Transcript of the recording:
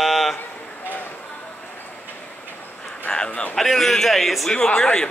I don't know. At the end of the day, we were weary.